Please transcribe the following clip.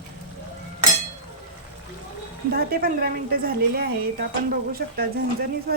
10 ते 15 मिनटं झालेले आहेत. आपण बघू शकता झणझणीत.